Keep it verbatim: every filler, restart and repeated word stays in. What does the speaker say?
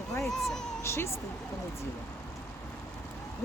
Називається "Чистий понеділок".